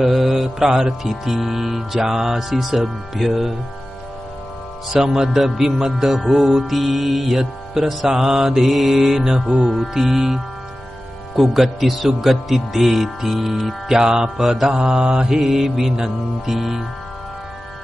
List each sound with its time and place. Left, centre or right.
0.0 s music: centre
4.9 s music: centre
14.0 s music: centre
14.4 s music: centre
14.8 s music: right; by 16.8 s centre